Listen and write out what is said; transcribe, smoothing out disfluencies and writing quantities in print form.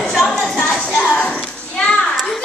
Ciao, Natasha. Ja.